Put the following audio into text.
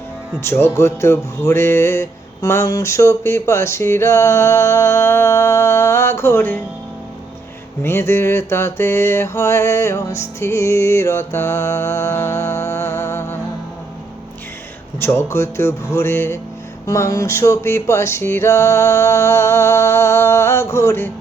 জগৎ ভরে মাংস পিপাসীরা ঘোরে, মেয়েদের তাতে হয় অস্থিরতা। জগৎ ভরে মাংস পিপাসীরা ঘোরে।